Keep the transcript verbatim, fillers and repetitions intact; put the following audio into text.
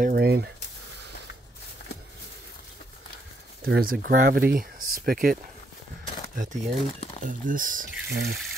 Rain. There is a gravity spigot at the end of this.